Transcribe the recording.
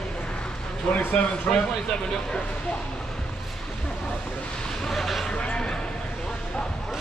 27 Trent. 27, yep.